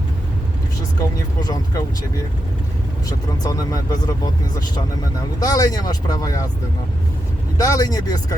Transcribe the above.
I wszystko u mnie w porządku, a u ciebie przetrącony, bezrobotny, zeszczany menelu. Dalej nie masz prawa jazdy, no. I dalej niebieska.